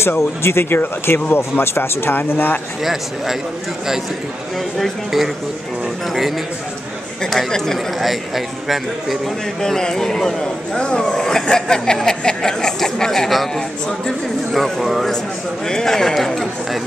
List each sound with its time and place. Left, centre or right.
0.0 s speech: left
2.8 s speech: centre
7.2 s speech: centre
8.0 s a man's voice: centre
9.6 s speech: centre